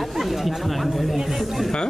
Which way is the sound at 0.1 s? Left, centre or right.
Centre.